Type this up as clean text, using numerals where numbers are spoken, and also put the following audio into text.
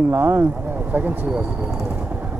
Second Chivas.